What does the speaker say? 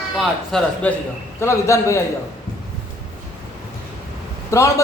5. સરસ, બેસી જાઓ. ચલો વિધાનભાઈ, આવી જાઓ. ત્રણ.